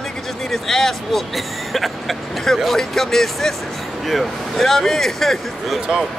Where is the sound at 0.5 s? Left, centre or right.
Centre.